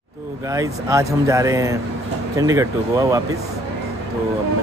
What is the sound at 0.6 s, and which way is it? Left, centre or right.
Speech, centre.